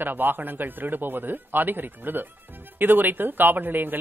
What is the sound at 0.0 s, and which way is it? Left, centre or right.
Speech, right.